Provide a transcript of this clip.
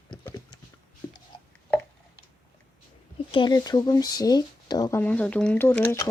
깨를 조금씩 넣어가면서 농도를